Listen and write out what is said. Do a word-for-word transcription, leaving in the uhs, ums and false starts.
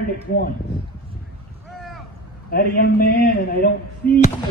At once. I had a young man, and I don't see.